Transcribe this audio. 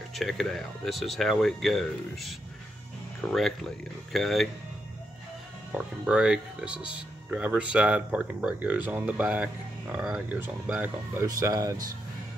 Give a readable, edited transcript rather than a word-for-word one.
Check it out. This is how it goes correctly, okay? Parking brake. This is driver's side. Parking brake goes on the back. All right, goes on the back on both sides.